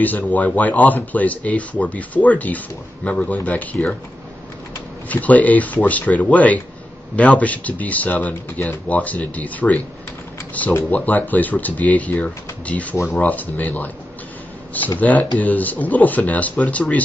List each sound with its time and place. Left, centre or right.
0.0 s speech: left
5.0 s speech: left
15.0 s speech: left